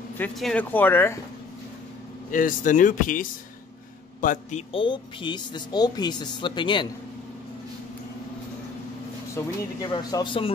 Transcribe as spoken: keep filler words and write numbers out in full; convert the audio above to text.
fifteen and a quarter is the new piece, but the old piece, this old piece is slipping in. So we need to give ourselves some